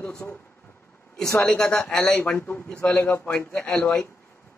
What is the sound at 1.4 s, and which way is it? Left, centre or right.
Speech, centre.